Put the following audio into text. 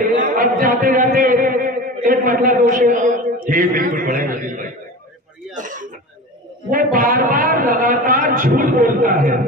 अब जाते जाते एक मतलब दोष है। जी बिल्कुल पढ़े नबील भाई। वो बार बार लगातार झूठ बोलता है।